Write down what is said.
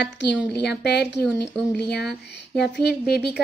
हाथ की उंगलियां, पैर की उंगलियां या फिर बेबी का।